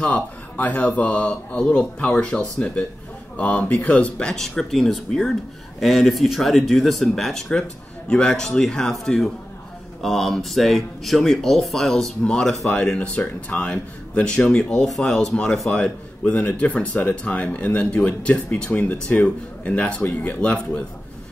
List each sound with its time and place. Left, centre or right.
0.0 s speech: left
15.7 s speech: left